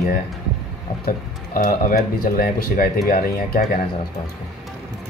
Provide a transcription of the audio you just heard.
है, अब तक अवैध भी चल रहे हैं, कुछ शिकायतें भी आ रही हैं, क्या कहना है सर आपका?